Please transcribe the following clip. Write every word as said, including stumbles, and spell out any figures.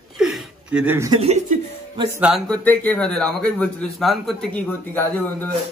কেঁদে ফেলেছি। মানে স্নান করতে কে ফেলে, আমাকেই বলছিল স্নান করতে কি করতে গাছে গন্ধ।